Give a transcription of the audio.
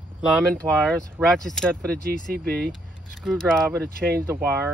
Lineman pliers, ratchet set for the GCB, screwdriver to change the wire.